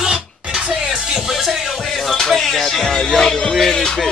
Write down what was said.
Motherfucker got down yo the weird bitch.